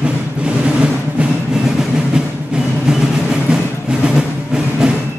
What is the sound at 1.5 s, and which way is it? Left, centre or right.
Timpani, centre.